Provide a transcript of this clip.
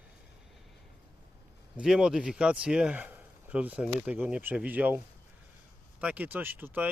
Dwie modyfikacje, producent tego nie przewidział. Takie coś tutaj.